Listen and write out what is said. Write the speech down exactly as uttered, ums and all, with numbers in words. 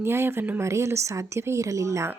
ಅನ್ಯಾಯವನ್ನು ಮರೆಯಲು ಸಾಧ್ಯವೇ ಇರಲಿಲ್ಲ.